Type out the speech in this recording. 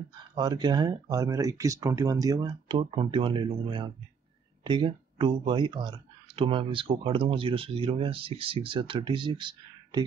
Are क्या है, are मेरा 21 21 दिया हुआ है, तो 21 ले लूँगा मैं यहाँ पे, ठीक है, 2 पाई are. तो मैं अब इसको काट दूंगा, 0 से 0 गया, 6 6 36, ठीक।